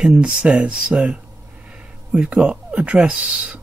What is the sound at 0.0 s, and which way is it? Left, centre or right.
Speech, centre.